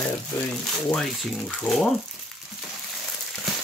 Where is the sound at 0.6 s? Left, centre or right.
Centre.